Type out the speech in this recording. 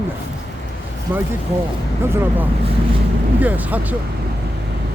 많이 깊고, 현순아 봐. 이게 4층.